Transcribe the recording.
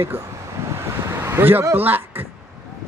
Nigga. You're black.